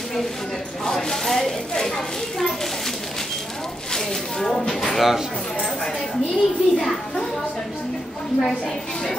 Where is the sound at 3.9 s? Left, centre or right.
Centre.